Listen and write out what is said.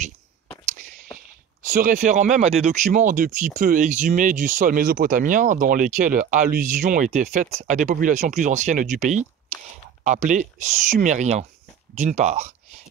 Se référant même à des documents depuis peu exhumés du sol mésopotamien dans lesquels allusion était faite à des populations plus anciennes du pays, appelées Sumériens, d'une part,